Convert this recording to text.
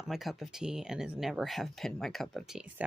My cup of tea and has never have been my cup of tea. So.